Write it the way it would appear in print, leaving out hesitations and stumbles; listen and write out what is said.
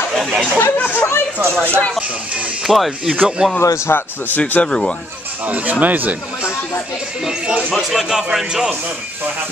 Clive, you've got one of those hats that suits everyone. It's amazing. Much like our friend John.